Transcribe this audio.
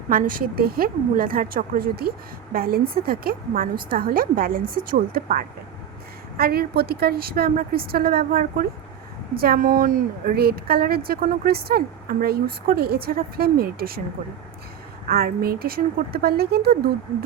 মানুষের দেহের মূলাধার চক্র যদি ব্যালেন্সে থাকে, মানুষ তাহলে ব্যালেন্সে চলতে পারবে। আর এর প্রতিকার হিসেবে আমরা ক্রিস্টালও ব্যবহার করি, যেমন রেড কালারের যে কোনো ক্রিস্টাল আমরা ইউজ করি। এছাড়া ফ্লেম মেডিটেশন করি। আর মেডিটেশন করতে পারলে কিন্তু।